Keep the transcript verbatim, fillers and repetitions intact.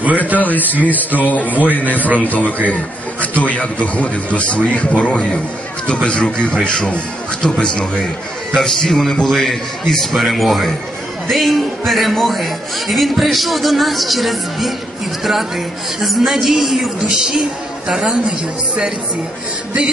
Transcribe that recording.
Вертались в місто воїни-фронтовики, хто як доходив до своїх порогів, хто без руки прийшов, хто без ноги. Та всі вони були із перемоги. День перемоги. Він прийшов до нас через біль і втрати, з надією в душі та раною в серці.